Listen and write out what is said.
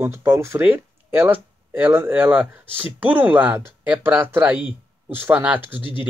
Contra Paulo Freire, ela, se por um lado é para atrair os fanáticos de direita,